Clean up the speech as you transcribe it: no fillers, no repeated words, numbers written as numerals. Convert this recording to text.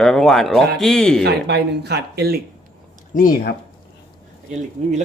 เมื่อวานล็อกกี้ ขาดอีกใบหนึ่งขาดเอลิก นี่ครับ เอลิกไม่มี